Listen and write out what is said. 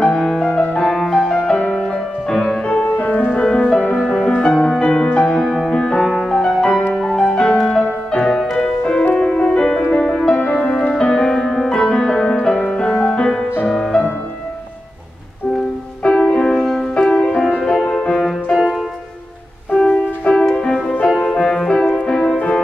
(no speech)